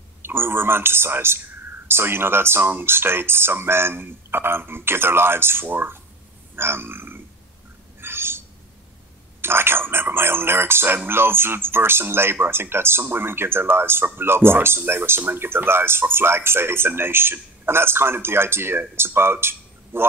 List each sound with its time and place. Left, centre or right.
0.2 s speech: right
6.5 s burping: right
8.0 s a sound: right
9.4 s speech: right